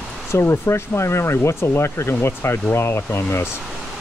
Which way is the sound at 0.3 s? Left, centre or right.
Left.